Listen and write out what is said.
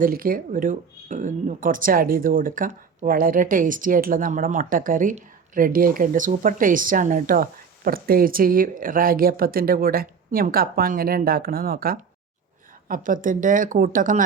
അതിലേക്ക് ഒരു കുറച്ച് ആഡ് ചെയ്ത് കൊടുക്കാം. വളരെ ടേസ്റ്റി ആയിട്ടുള്ള നമ്മുടെ മുട്ടക്കറി റെഡി ആയി കഴിഞ്ഞിട്ട് സൂപ്പർ ടേസ്റ്റാണ് കേട്ടോ. പ്രത്യേകിച്ച് ഈ റാഗി അപ്പത്തിന്റെ കൂടെ. ഇനി നമുക്ക് അപ്പം എങ്ങനെ ഉണ്ടാക്കണമെന്ന് നോക്കാം. അപ്പത്തിന്റെ കൂട്ടൊക്കെ.